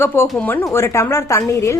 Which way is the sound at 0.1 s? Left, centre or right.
Left.